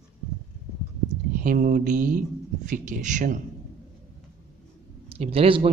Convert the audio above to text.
Humidification. If there is going